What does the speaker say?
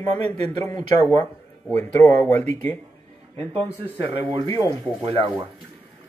Últimamente entró mucha agua, o entró agua al dique, entonces se revolvió un poco el agua.